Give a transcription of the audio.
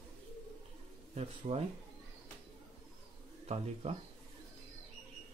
XY তালিকা।